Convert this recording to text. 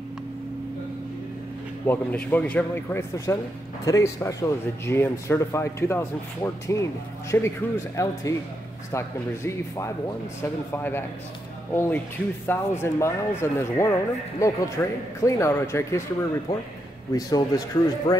Welcome to Sheboygan Chevrolet Chrysler Center. Today's special is a GM certified 2014 Chevy Cruze LT, stock number Z5175X. Only 2,000 miles and there's one owner, local trade, clean auto check history report. We sold this Cruze brand.